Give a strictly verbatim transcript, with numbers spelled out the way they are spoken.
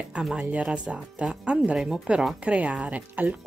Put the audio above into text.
A maglia rasata. Andremo però a creare alcuni